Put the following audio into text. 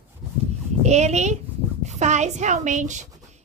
Ele faz realmente.